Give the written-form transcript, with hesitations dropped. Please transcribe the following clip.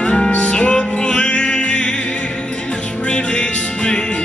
So please release me.